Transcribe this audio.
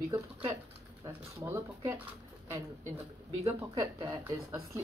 Bigger pocket, there's a smaller pocket, and in the bigger pocket there is a slip.